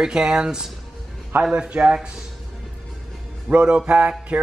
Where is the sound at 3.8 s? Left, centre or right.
Right.